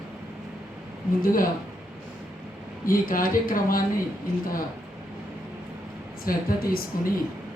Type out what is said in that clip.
ముందుగా ఈ కార్యక్రమాన్ని ఇంత శ్రద్ధ తీసుకుని.